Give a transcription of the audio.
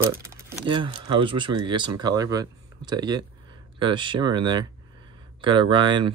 But yeah, I was wishing we could get some color, but I'll take it. Got a shimmer in there. Got a Ryan.